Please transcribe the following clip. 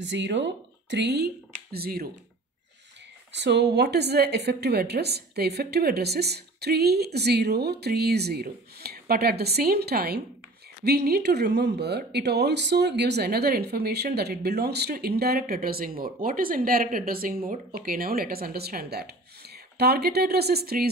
0, 3, 0. So what is the effective address? The effective address is 3030. But at the same time, we need to remember it also gives another information that it belongs to indirect addressing mode. What is indirect addressing mode? Okay, now let us understand that. Target address is 30.